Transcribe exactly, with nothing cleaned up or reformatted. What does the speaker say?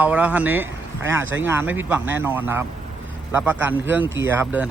เอาแล้วคันนี้ใครหาใช้งานไม่ผิดหวังแน่นอนนะครับ รับประกันเครื่องเกียร์ครับเดิน